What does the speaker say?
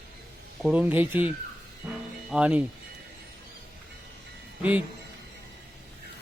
खोडून घ्यायची आणि ती.